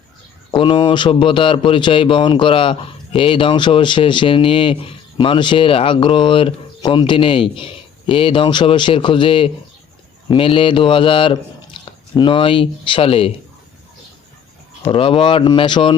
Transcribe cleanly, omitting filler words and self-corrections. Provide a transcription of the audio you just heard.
কোনো সভ্যতার পরিচয় বহন করা এই ধ্বংসাবশেষ নিয়ে মানুষের আগ্রহের কমতি নেই। এই ধ্বংসাবশেষের খোঁজে মেলে 2009 সালে রবার্ট ম্যাসন।